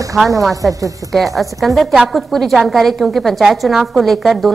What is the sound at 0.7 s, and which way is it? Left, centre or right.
Speech, right.